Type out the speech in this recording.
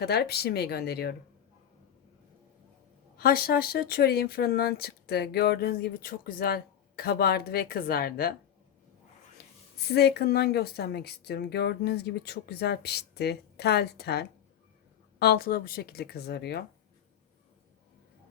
Kadar pişirmeye gönderiyorum. Haşhaşlı çöreğim fırından çıktı. Gördüğünüz gibi çok güzel kabardı ve kızardı. Size yakından göstermek istiyorum. Gördüğünüz gibi çok güzel pişti. Tel tel. Altı da bu şekilde kızarıyor.